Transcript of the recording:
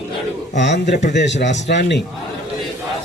ఆంధ్రప్రదేశ్ రాష్ట్రాన్ని.